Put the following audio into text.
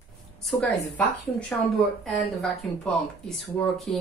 So guys, vacuum chamber and the vacuum pump is working.